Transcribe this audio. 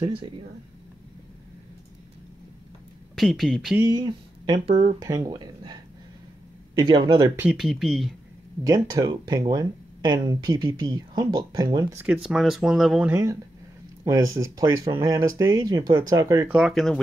It is 89. PPP Emperor Penguin. If you have another PPP Gento Penguin and PPP Humboldt Penguin, this gets -1 level in hand. When this is placed from hand to stage, you can put a top card of your clock in the